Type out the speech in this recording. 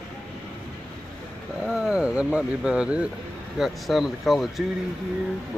That might be about it. Got some of the Call of Duty here.